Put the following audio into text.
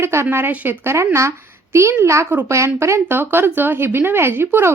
करणाऱ्या शेतकऱ्यांना 3 लाख रुपयांपर्यंत कर्ज हे बिनव्याजी पुरवले.